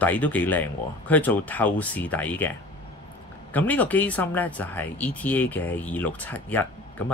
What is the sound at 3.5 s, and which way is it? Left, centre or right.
Speech, centre.